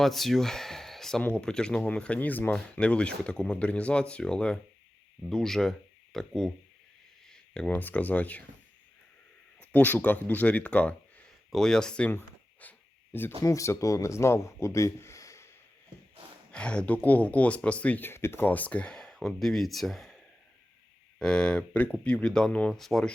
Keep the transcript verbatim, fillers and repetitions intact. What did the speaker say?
Самого протяжного механізму, невеличку таку модернізацію, але дуже таку, як вам сказати, в пошуках дуже рідка. Коли я з цим зіткнувся, то не знав, куди, до кого, в кого спросить підказки. От дивіться, е, при купівлі даного сварочного